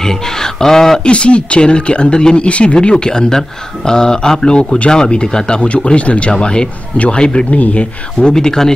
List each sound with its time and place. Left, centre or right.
0.0 s a sound: centre
1.0 s speech: left
7.5 s speech: left; by 8.7 s centre